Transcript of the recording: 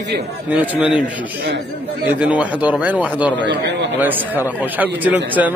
82 بجوج. إذا 41 41. الله يسخر أخويا. شحال قلت لهم الثمن؟